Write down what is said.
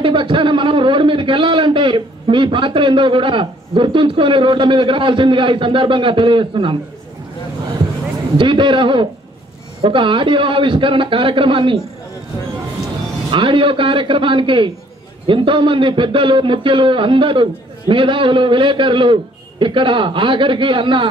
పక్షాన మనం రోడ్డు మీదకి వెళ్ళాలంటే మీ పాత్ర ఏందో కూడా గుర్తుంచుకొని రోడ్ల మీదకి రావాల్సిందిగా ఈ సందర్భంగా తెలియజేస్తున్నాం. జీతే రహో ఒక ఆడియో ఆవిష్కరణ కార్యక్రమాన్ని, ఆడియో కార్యక్రమానికి ఎంతో మంది పెద్దలు, ముఖ్యులు, అందరూ మేధావులు, విలేకరులు, ఇక్కడ ఆఖరికి అన్న.